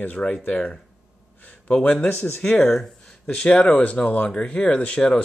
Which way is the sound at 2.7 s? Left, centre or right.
Centre.